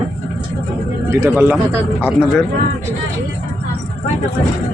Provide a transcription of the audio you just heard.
দিতে পারলাম আপনাদের।